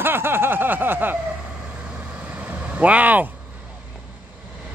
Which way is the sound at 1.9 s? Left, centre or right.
Right.